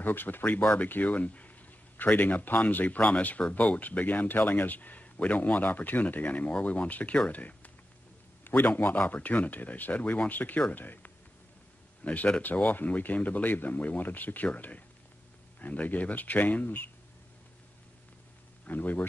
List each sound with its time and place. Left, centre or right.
0.0 s speech: left
18.7 s speech: left